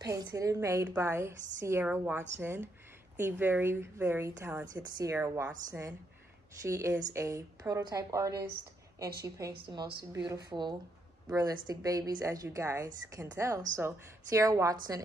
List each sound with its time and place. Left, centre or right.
0.0 s a woman's voice: centre
9.7 s a woman's voice: centre